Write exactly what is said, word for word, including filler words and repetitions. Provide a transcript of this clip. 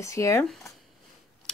This year.